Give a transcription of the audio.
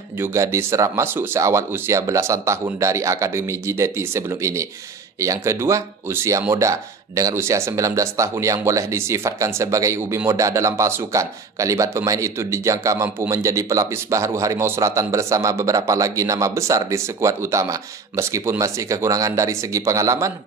Juga diserap masuk seawal usia belasan tahun dari Akademi JDT sebelum ini. Yang kedua, usia muda. Dengan usia 19 tahun yang boleh disifatkan sebagai ubi muda dalam pasukan, kalibat pemain itu dijangka mampu menjadi pelapis baharu Harimau Selatan bersama beberapa lagi nama besar di skuad utama. Meskipun masih kekurangan dari segi pengalaman,